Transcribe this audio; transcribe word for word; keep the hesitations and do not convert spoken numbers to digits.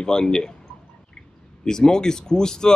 Van nje. Iz mog iskustva.